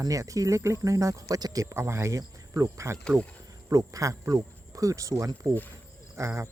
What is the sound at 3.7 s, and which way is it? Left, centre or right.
Speech, right.